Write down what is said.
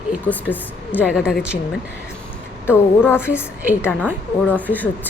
ইকোস্পেস জায়গাটাকে চিনবেন। তো ওর অফিস এইটা নয়, ওর অফিস হচ্ছে।